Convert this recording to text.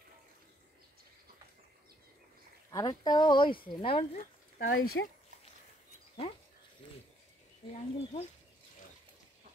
আরেকটাও হয়েছে না তা হয়েছে। হ্যাঁ, এই আঙ্গুল ফল।